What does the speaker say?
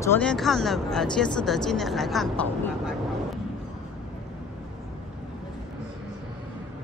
昨天看了佳士得，今天来看宝物。